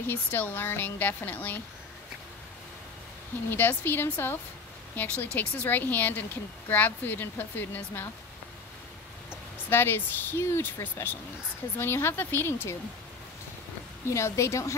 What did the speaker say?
He's still learning, definitely. And he does feed himself. He actually takes his right hand and can grab food and put food in his mouth. So that is huge for special needs, because when you have the feeding tube, you know, they don't